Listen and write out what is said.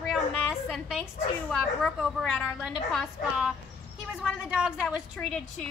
Real mess, and thanks to Brooke over at Arlenda Paw Spa, he was one of the dogs that was treated to